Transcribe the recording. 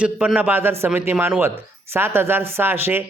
उत्पन्न बाजार समिती मानवत 7600.